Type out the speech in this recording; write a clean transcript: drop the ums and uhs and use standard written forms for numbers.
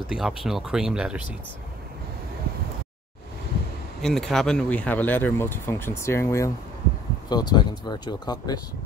With the optional cream leather seats. In the cabin we have a leather multifunction steering wheel, Volkswagen's virtual cockpit.